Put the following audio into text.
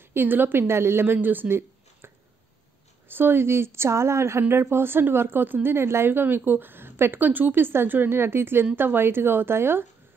ఇందులో పిండాలి లెమన్ జ్యూస్ని. సో ఇది చాలా 100% వర్క్ అవుతుంది. నేను లైవ్గా మీకు పెట్టుకొని చూపిస్తాను చూడండి నా టీత్లు ఎంత వైట్గా అవుతాయో.